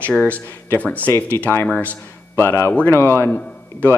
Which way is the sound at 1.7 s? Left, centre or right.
Left.